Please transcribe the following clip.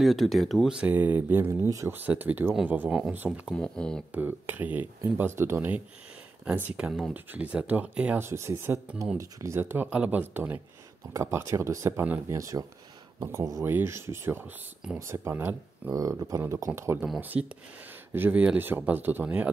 Salut à toutes et à tous et bienvenue sur cette vidéo. On va voir ensemble comment on peut créer une base de données ainsi qu'un nom d'utilisateur et associer cet nom d'utilisateur à la base de données. Donc à partir de cPanel bien sûr. Donc comme vous voyez, je suis sur mon cPanel, le panneau de contrôle de mon site. Je vais aller sur base de données.